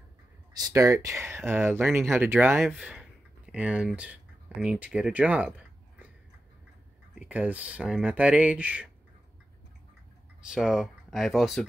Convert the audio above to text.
start learning how to drive, and I need to get a job because I'm at that age. So I've also